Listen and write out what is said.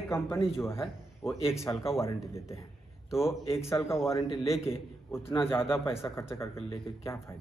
Company जो है वो 1 साल का वारंटी देते हैं, तो 1 साल का वारंटी लेके उतना ज़्यादा पैसा खर्चा करके लेके क्या फ़ायदा।